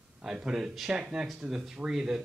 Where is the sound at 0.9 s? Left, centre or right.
Right.